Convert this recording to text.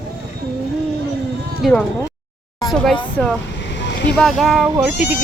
ಇರುವಂಗ. So guys, ಇವಾಗ ಹೊರಟಿದ್ದೀವಿ.